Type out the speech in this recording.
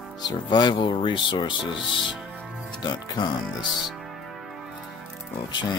Survivalresources.com. This will change.